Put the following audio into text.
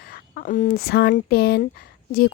সান tan যে।